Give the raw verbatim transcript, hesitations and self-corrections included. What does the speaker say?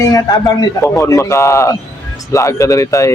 Pohon maka laag ka diri tay.